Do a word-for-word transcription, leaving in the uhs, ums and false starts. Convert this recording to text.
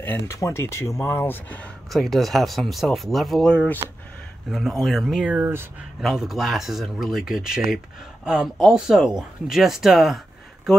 twenty-two miles. Looks like it does have some self-levelers, and then all your mirrors and all the glass is in really good shape. Um, also, just uh, go